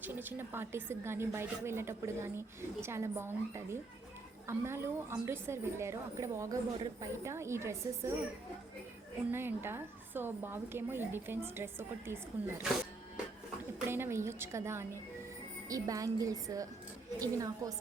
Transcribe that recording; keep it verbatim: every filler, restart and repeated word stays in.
చిన్న చిన్న పార్టీస్కి కానీ బయటకు వెళ్ళేటప్పుడు కానీ చాలా బాగుంటుంది. అమ్మాలు అమృత్సర్ వెళ్ళారు. అక్కడ వాఘా బార్డర్ బయట ఈ డ్రెస్సెస్ ఉన్నాయంట. సో బాబుకేమో ఈ డిఫెన్స్ డ్రెస్ ఒకటి తీసుకున్నారు, ఎప్పుడైనా వెయ్యొచ్చు కదా అని. ఈ బ్యాంగిల్స్ ఇవి నా కోసం.